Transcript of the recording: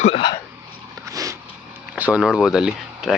So ನೋಡ್ಬೋದು ಅಲ್ಲಿ.